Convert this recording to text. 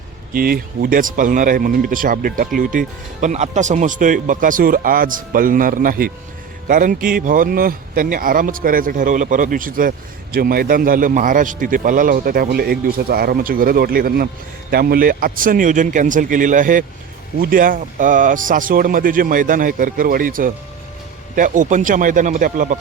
की उद्याच पळणार आहे, म्हणून मी तशी अपडेट टाकली होती. पण आत्ता समजतोय बकासूर आज पळणार नाही, कारण की भावांनो, त्यांनी आरामच करायचं ठरवलं. परवा दिवशीचं जे मैदान झालं, महाराज तिथे पळाला होता, त्यामुळे एक दिवसाचा आरामाची गरज वाटली त्यांना. त्यामुळे आजचं नियोजन कॅन्सल केलेलं आहे. उद्या सासवडमध्ये जे मैदान आहे करकरवाडीचं, त्या ओपनच्या मैदानामध्ये आपला.